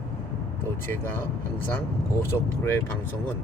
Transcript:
또 제가 항상 고속도로의 방송은.